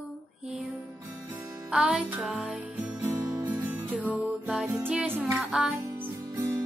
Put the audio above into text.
You, I try to hold back the tears in my eyes.